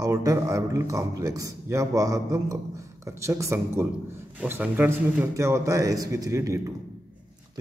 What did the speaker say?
Outer orbital complex या बाह्यतम कक्षक संकुल। और संकर्ष में क्या होता है? sp3d2। तो।